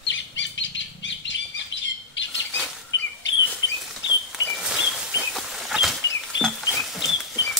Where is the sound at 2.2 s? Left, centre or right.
Left.